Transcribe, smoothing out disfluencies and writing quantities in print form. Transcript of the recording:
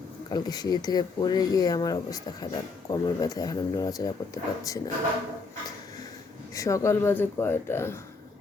কালকে সিঁড়ি থেকে পড়ে গিয়ে আমার অবস্থা খারাপ, কোমর ব্যথা, এখন আমি নড়াচড়া করতে পারছি না। সকাল বাজে কয়টা?